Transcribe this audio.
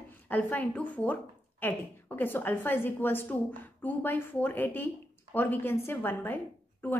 Alpha into 480. Okay, so alpha is equals to 2 by 480, or we can say 1 by 200.